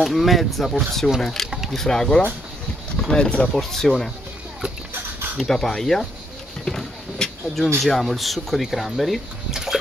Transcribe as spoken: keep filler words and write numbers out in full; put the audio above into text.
Mezza porzione di fragola, mezza porzione di papaya, aggiungiamo il succo di cranberry.